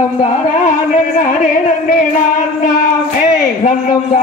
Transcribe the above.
தானே நன்னே நான்னாம். நன்னம்.